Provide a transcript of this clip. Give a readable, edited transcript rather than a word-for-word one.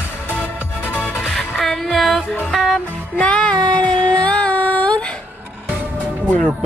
I know I'm not alone. We're